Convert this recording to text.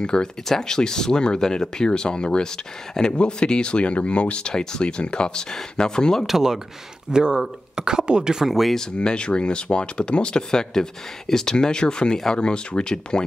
Girth, it's actually slimmer than it appears on the wrist, and it will fit easily under most tight sleeves and cuffs. Now, from lug to lug, there are a couple of different ways of measuring this watch, but the most effective is to measure from the outermost rigid point.